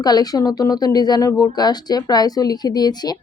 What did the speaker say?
Collection, নতুন নতুন ডিজাইনের বোরকা আসছে, প্রাইসও লিখে দিয়েছি।